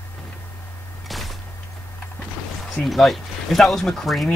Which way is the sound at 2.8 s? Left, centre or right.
Centre.